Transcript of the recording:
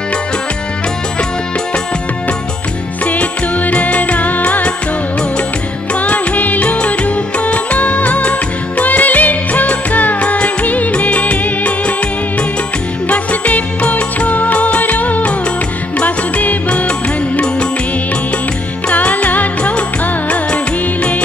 सेतो र रातो पहेँलो रूपमा ओर्लिन्छौ कहिले, वासुदेवको छोरो वासुदेव भन्ने काला छौ अहिले।